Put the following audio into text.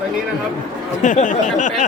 ทางนี้นะครับ